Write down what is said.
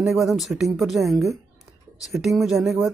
के बाद हम सेटिंग पर जाएंगे। सेटिंग में जाने के बाद।